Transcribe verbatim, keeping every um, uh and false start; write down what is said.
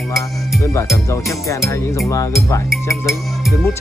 Loa gân vải tẩm dầu chép kèn hay những dòng loa gân vải chép giấy, gân mút.